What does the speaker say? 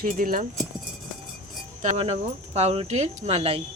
দিলাম। তা বানাবো পাউরুটির মালাই।